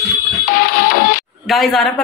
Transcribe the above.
Guys Aarav का।